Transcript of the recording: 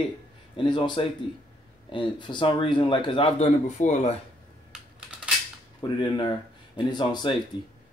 And it's on safety. And for some reason, like, cause I've done it before, like, put it in there and it's on safety.